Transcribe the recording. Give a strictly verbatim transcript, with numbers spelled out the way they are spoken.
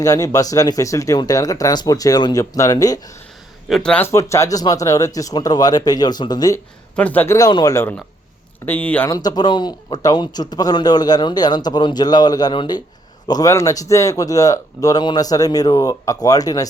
కానీ బస్సు కానీ ఫెసిలిటీ ఉంటే కనుక ట్రాన్స్పోర్ట్ చేయగలమని చెప్తున్నారండి. ఈ ట్రాన్స్పోర్ట్ ఛార్జెస్ మాత్రం ఎవరైతే తీసుకుంటారో వారే పే చేయాల్సి ఉంటుంది. ఫ్రెండ్స్, దగ్గరగా ఉన్న వాళ్ళు ఎవరన్నా, అంటే ఈ అనంతపురం టౌన్ చుట్టుపక్కల ఉండేవాళ్ళు కానివ్వండి, అనంతపురం జిల్లా వాళ్ళు కానివ్వండి, ఒకవేళ నచ్చితే కొద్దిగా దూరంగా ఉన్నా సరే మీరు ఆ క్వాలిటీ నచ్చితే.